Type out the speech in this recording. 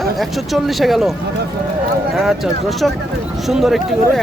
140-এ গেল। আচ্ছা দর্শক, সুন্দর একটি গরু।